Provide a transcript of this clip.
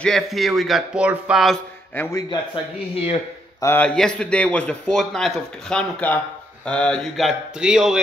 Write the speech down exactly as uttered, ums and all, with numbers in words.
Jeff here, we got Paul Faust, and we got Sagi here. Uh, yesterday was the fourth night of Hanukkah. Uh, you got three already.